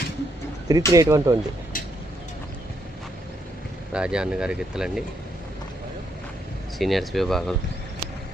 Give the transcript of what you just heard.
338120. రాజా అన్న గారి గిత్తలండి, సీనియర్స్ విభాగం.